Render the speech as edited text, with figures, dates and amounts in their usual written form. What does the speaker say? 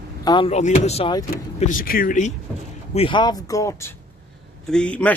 And on the other side, bit of security. We have got the mesh.